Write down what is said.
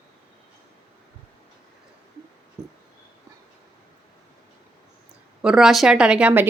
ഒരു പ്രാവശ്യമായിട്ട് അരയ്ക്കാൻ പറ്റി.